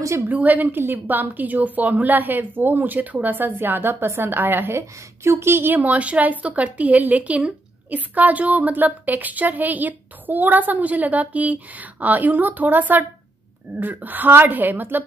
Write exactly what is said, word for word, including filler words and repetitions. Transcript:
मुझे blue haven की lip balm की जो फॉर्मूला है वो मुझे थोड़ा सा ज्यादा पसंद आया है, क्योंकि ये मॉइस्चराइज तो करती है लेकिन इसका जो मतलब टेक्सचर है ये थोड़ा सा मुझे लगा कि you know थोड़ा सा हार्ड है, मतलब।